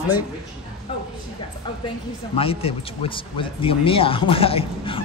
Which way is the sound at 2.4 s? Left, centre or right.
Centre.